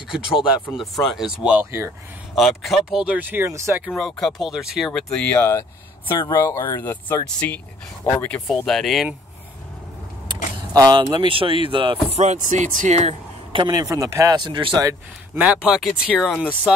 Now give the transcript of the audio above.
Control that from the front as well here. Cup holders here in the second row, cup holders here with the third row or the third seat, or we can fold that in. Let me show you the front seats here coming in from the passenger side. Mat pockets here on the side.